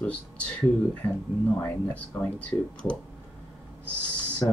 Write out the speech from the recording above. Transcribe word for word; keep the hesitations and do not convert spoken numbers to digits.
Was two and nine. That's going to put seven.